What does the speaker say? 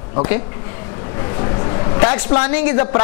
Okay, tax planning is the